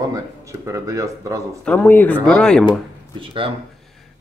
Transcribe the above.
Чи передає одразу в А ми їх бригаду збираємо. І чекаємо.